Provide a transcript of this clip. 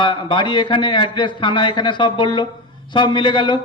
বাড়ি এখানে, অ্যাড্রেস, থানা এখানে, সব বললো, সব মিলে গেল।